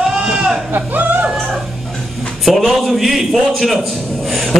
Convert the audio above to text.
For those of ye fortunate.